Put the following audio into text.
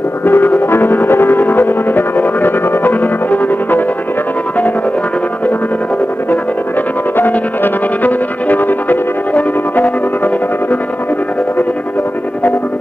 (no speech)